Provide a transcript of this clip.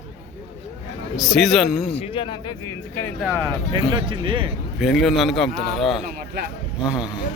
Season. Season అంటే ఇంటికాడ ఇంత పెండ్లు వచ్చింది. పెళ్ళి అనుకు అమ్ముతున్నారా? అట్లా. ఆహాహా.